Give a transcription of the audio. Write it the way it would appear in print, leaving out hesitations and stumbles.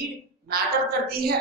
Matter करती है।